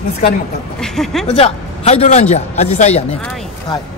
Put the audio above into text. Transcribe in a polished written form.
ムスカリも買った。じゃあハイドランジア、アジサイやね。はい。はい。